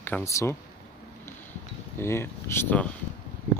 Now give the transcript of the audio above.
К концу. И что?